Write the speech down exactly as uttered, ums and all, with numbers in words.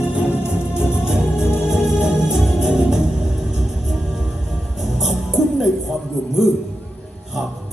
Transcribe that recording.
ขอบคุณในความร่วมมือ หาก